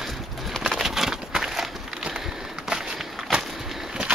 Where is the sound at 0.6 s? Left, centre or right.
Centre.